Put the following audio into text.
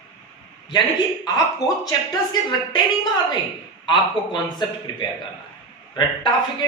यानी कि आपको चैप्टर्स के रट्टे नहीं मारने, आपको कॉन्सेप्ट प्रिपेयर करना है। रट्टा।